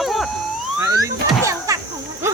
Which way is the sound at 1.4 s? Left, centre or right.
Right.